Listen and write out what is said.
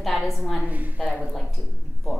That is one that I would like to borrow.